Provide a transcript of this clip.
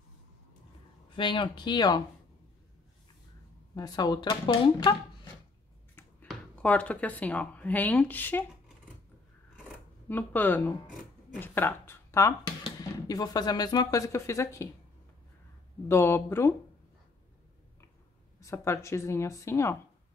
Venho aqui, ó, nessa outra ponta, corto aqui assim, ó, rente no pano de prato, tá? E vou fazer a mesma coisa que eu fiz aqui. Dobro essa partezinha assim, ó.